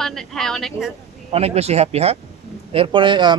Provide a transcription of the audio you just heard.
হ্যাঁ, অনেক হ্যাপি। অনেক বেশি হ্যাপি। হ্যাঁ, এরপরে।